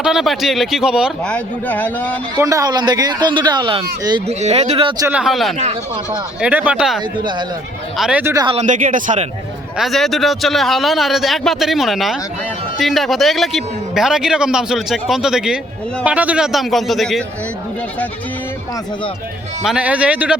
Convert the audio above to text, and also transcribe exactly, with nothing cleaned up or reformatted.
পাটা না পাটি এগুলো কি খবর? ভাই দুটা হেলন। কোনটা হাওলান দেখি, কোন দুটো হাওলান? এই দু- এই দুটো হচ্ছে হলো হাওলান, পাটা। এটাই পাটা। এই দুটা হেলন। আর এই দুটো হাওলান দেখি, এটা ছাড়েন। এই যে এই দুটো হচ্ছে হলো হাওলান, আর এই যে এক বাতেরই মনে হয় না, তিনটা এক বাতে। এগুলা কি ভেড়া কিরকম দাম চলছে কন্ত দেখি, পাটা দুটার দাম কন্ত দেখি। এই দুটার চাচ্ছি পাঁচ হাজার। মানে এই যে এই দুটো।